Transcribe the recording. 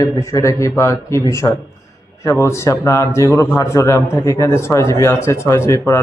বিষয়টা কি বা কি বিষয় সেটা বলছি। আপনার যেগুলো ভার্চুয়াল র্যাম থাকে, এখানে যে 6 জিবি আছে, 6 জিবি পর।